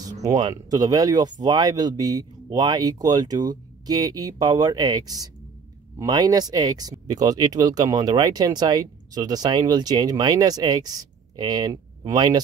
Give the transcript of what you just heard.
1. So the value of y will be y equal to k e power x minus x, because it will come on the right hand side, so the sign will change, minus x and minus.